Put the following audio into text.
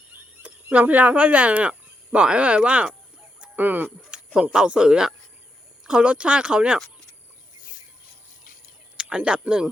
นางพญาไฟแดงเนี่ยบอกให้เลยว่า ผงเป่าสือเนี่ย เขารสชาติเขาเนี่ย อันดับหนึ่ง